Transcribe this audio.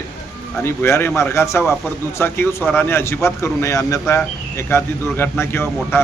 आणि भुयारी मार्गाचा वापर दुचाकी स्वाराने अजिबात करू नये, अन्यथा एखादी दुर्घटना किंवा मोठा.